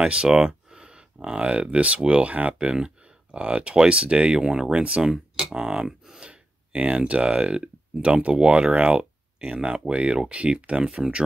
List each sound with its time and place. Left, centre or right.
0.0 s speech: centre